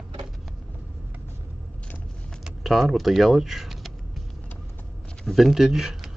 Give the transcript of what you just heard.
Todd with the Yelich. Vintage.